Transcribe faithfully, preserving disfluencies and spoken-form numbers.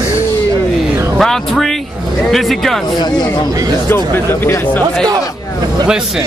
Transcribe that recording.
Round three, Bizzy Guns. Let's go, Busy. Let's go. Listen.